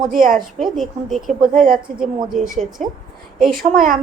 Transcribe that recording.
মজে আসবে। দেখুন, দেখে বোঝা যাচ্ছে যে মজে এসেছে। এই সময় আমি